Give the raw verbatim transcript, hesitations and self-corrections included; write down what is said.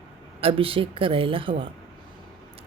अभिषेक करायला हवा.